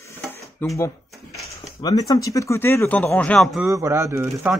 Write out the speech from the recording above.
Donc bon, on va mettre ça un petit peu de côté, le temps de ranger un peu, voilà, de faire un